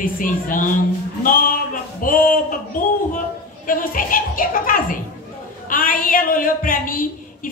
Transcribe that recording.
16 anos, nova, boba, burra, eu não sei nem por que que eu casei. Aí ela olhou pra mim e